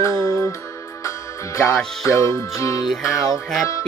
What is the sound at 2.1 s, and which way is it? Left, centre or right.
Music, left.